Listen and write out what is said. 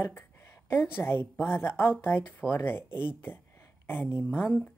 En zij baden altijd voor de eten. En die man.